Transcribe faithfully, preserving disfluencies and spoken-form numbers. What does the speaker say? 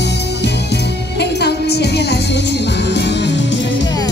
可以到前面来索取吗？